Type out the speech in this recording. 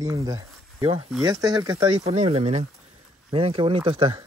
Linda. Y este es el que está disponible, miren. Miren qué bonito está.